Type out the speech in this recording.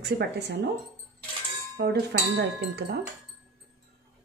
Mixie పట్టేశాను, powder ఫైన్గా అయిపోయింది కదా.